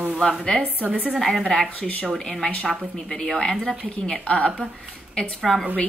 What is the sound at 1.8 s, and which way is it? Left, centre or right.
Speech, left.